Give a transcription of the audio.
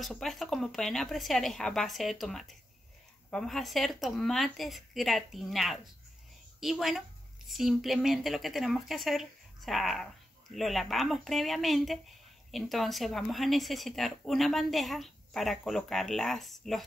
Por supuesto, como pueden apreciar, es a base de tomates. Vamos a hacer tomates gratinados. Y bueno, simplemente lo que tenemos que hacer, o sea, lo lavamos previamente. Entonces vamos a necesitar una bandeja para colocar los